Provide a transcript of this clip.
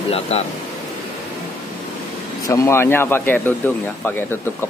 Belakang. Semuanya pakai tudung ya, pakai tutup kepala.